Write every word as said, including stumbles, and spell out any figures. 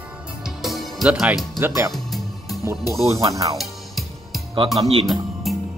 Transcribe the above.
Rất hay, rất đẹp. Một bộ đôi hoàn hảo. Các bác ngắm nhìn này.